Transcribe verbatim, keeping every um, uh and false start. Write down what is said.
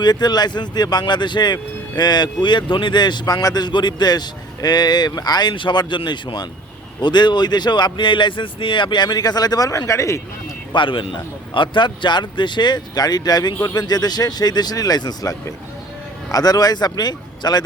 কুয়েতের লাইসেন্স দিয়ে বাংলাদেশে, এ, কুয়েত ধনী দেশ, বাংলাদেশ গরিব দেশ, এ, আইন সবার জন্যই সমান। ওদের ওই দেশেও আপনি এই লাইসেন্স নিয়ে আপনি আমেরিকা চালাতে পারবেন গাড়ি? পারবেন না। অর্থাৎ যার দেশে গাড়ি ড্রাইভিং করবেন যে দেশে, সেই দেশেরই লাইসেন্স লাগবে, আদারওয়াইজ আপনি চালাইতে।